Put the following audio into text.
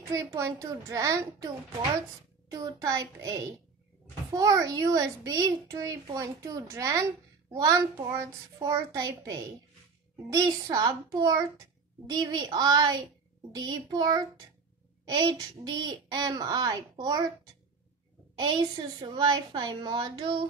3.2 Gen, 2 ports, 2 Type A. 4 USB 3.2 Gen, 1 ports, 4 Type A. D sub port, DVI D port, HDMI port, Asus Wi-Fi module.